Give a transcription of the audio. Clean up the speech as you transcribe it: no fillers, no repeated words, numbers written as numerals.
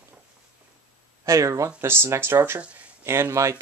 Hey everyone, this is Next Archer, and my